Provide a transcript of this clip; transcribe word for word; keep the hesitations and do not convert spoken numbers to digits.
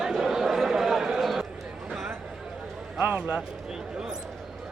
ஆமாம்ல.